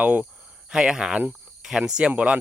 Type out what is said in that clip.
ให้อาหารแคลเซียมโบรอน